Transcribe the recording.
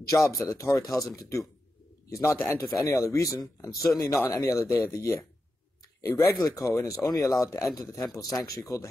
jobs that the Torah tells him to do. He's not to enter for any other reason, and certainly not on any other day of the year. A regular Kohen is only allowed to enter the temple sanctuary called the